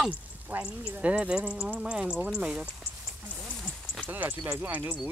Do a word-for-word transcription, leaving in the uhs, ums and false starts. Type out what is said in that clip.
Quay miếng dưa. Để để để, mới mới ăn ổ bánh mì rồi. Tính là chị bèo xuống ăn nửa buổi.